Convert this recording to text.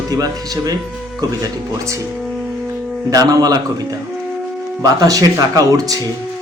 প্রতিবাদ হিসেবে কবিতাটি পড়ছি। ডানাওয়ালা কবিতা। বাতাসে টাকা উড়ছে।